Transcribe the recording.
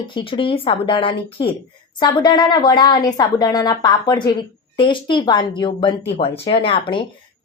ખીચડી, સાબુદાણાની ખીર, સાબુદાણાના વડા અને સાબુદાણાના પાપડ જેવી ટેસ્ટી વાનગીઓ બનતી હોય છે અને આપણે.